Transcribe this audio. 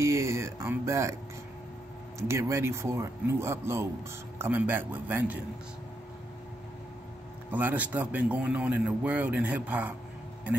Yeah, I'm back. Get ready for new uploads. Coming back with vengeance. A lot of stuff been going on in the world in hip-hop and